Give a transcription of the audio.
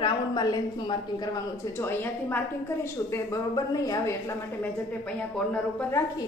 રાઉન્ડમાં લેન્થનું માર્કિંગ કરવાનું છે. જો અહીંયાથી માર્કિંગ કરીશું તે બરોબર નહીં આવે, એટલા માટે મેજર ટેપ અહીંયા કોર્નર ઉપર રાખી.